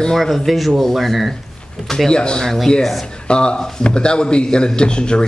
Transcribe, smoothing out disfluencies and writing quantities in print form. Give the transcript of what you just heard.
More of a visual learner available in our links. Yeah, but that would be in addition to